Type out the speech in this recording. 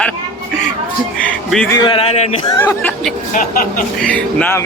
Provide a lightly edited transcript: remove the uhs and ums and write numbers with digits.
બીજી વાર આર્યા ના.